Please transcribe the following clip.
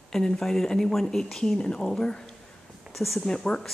And invited anyone 18 and older to submit works.